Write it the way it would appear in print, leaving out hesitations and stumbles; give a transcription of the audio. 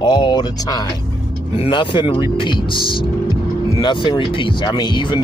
All the time. Nothing repeats. Nothing repeats. I mean, even